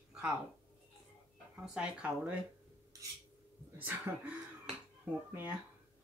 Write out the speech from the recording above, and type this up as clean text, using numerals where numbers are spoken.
ข้าว เฮาใส่ข้าวเลย หกเนี่ย